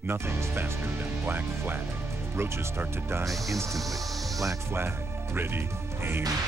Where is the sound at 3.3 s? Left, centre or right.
Centre.